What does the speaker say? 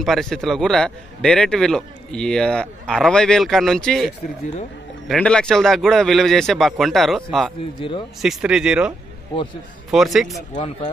పరిస్థితుల్లో కూడా డైరెక్ట్ వీళ్ళు ఈ 60,000 కాడ నుంచి 2 లక్షల దాకా కూడా విలువ చేసే బాగా కొంటారు. 630 46 46.